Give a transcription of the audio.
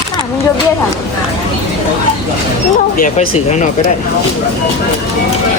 มันเยอะเบี้ยค่ะ เดี๋ยวไปซื้อข้างนอกก็ได้.